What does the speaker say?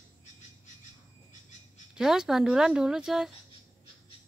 Jas, bandulan dulu, Jas.